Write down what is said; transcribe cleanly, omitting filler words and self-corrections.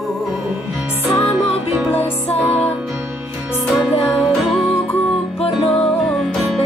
Samo bi blesav stavljao ruku uporno.